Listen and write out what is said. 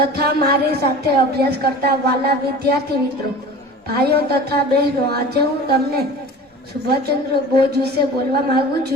તથા મારી સાથે અભ્યાસ કરતા વાલા વિદ્યાર્થી મિત્રો, ભાઈઓ તથા બહેનો, આજે હું તમને સુભાષચંદ્ર બોઝ વિશે બોલવા માંગુ છું.